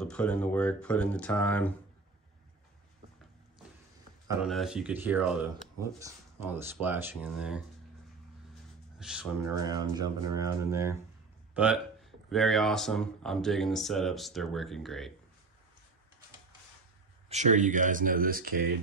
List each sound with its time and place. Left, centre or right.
0.0 s speech: centre
4.3 s speech: centre
9.0 s speech: centre
9.6 s speech: centre
17.3 s speech: right